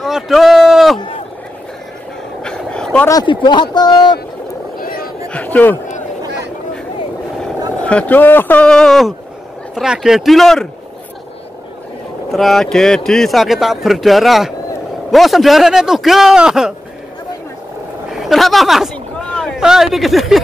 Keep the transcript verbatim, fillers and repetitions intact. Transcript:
Aduh. Ora dibatek. Aduh. Aduh. Tragedi, Lur. Tragedi sakit tak berdarah. Wah, sendarane tugel. Kenapa, Mas? Ah, ini kecil.